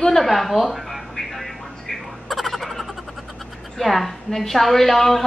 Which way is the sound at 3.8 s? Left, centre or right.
Centre.